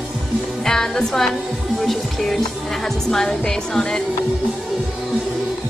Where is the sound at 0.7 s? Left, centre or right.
Centre.